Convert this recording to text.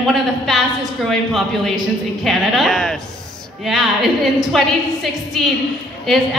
One of the fastest growing populations in Canada. Yes. Yeah, in 2016 is